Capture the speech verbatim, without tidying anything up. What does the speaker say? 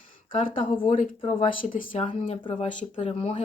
Карта говорить про ваші досягнення, про ваші перемоги.